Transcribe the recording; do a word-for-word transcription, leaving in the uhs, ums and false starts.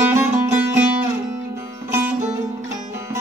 (no speech)